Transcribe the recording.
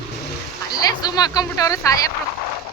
ಅಲ್ಲೇ ಝೂಮ್ ಹಾಕೊಂಡ್ಬಿಟ್ಟವ್ರು ಸಾಹೇಬ್ರು.